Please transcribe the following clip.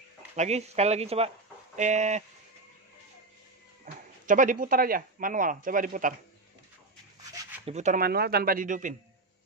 Lagi, sekali lagi coba. Coba diputar aja manual, coba diputar. Diputar manual tanpa dihidupin.